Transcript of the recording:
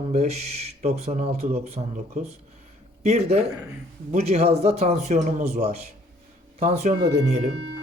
15 96 99. Bir de bu cihazda tansiyonumuz var. Tansiyon da deneyelim.